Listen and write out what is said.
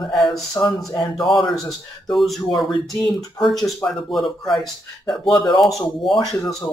As sons and daughters, as those who are redeemed, purchased by the blood of Christ, that blood that also washes us